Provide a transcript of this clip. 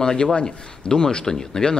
На диване? Думаю, что нет. Наверное,